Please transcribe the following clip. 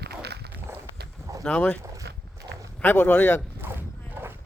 หนาวไหม หายปวดหัวหรือยัง?